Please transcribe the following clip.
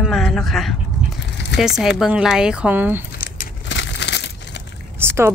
มาเนาะค่ะ เดี๋ยวสิให้เบิ่งไลท์ของสตรอ